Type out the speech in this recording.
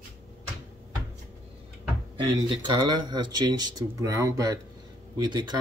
And the color has changed to brown, but with the